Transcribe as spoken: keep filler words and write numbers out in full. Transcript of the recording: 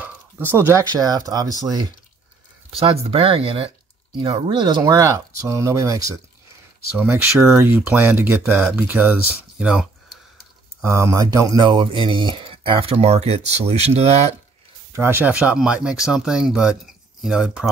This little jackshaft, obviously, besides the bearing in it, you know, it really doesn't wear out, so nobody makes it. So make sure you plan to get that because, you know, um, I don't know of any aftermarket solution to that. Drive shaft shop might make something, but, you know, it probably